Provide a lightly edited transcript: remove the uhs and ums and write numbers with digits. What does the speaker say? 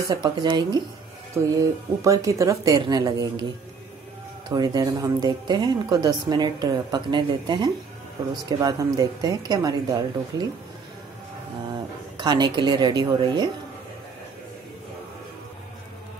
से पक जाएंगी तो ये ऊपर की तरफ तैरने लगेंगी। थोड़ी देर में हम देखते हैं, इनको 10 मिनट पकने देते हैं और उसके बाद हम देखते हैं कि हमारी दाल ढोकली खाने के लिए रेडी हो रही है।